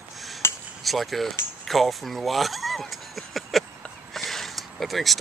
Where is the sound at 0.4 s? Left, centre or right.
Left.